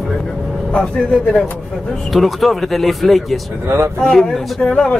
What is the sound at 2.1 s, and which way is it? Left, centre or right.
Speech, centre.